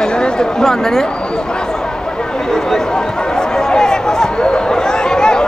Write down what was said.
त्यत्रो अन्त नि।